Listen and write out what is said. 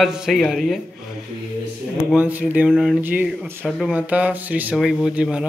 सही आ रही है। भगवान श्री देवनारायण जी और साडू माता श्री सवाई भोज जी महाराज।